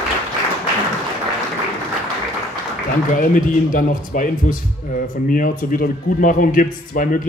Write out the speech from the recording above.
Danke, Almedin. Dann noch zwei Infos von mir. Zur Wiedergutmachung gibt es zwei Möglichkeiten.